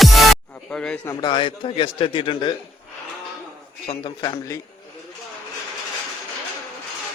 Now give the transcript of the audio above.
അപ്പോൾ ഗൈസ്, നമ്മുടെ ആദ്യത്തെ ഗസ്റ്റ് എത്തിയിട്ടുണ്ട്, സ്വന്തം ഫാമിലി.